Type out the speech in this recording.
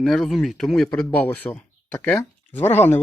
Не розумію. Тому я придбав ось таке. Зварганив.